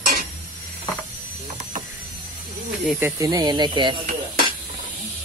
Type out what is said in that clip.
Iki dadine ngene, guys.